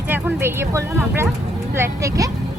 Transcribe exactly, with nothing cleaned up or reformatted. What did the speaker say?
এখন বেরিয়ে পড়লাম আমরা ফ্ল্যাট থেকে।